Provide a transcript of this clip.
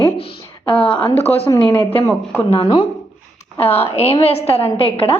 అందుకోసం నేనైతే మొక్కుకున్నాను. ఏం వేస్తారంటే ఇక్కడ.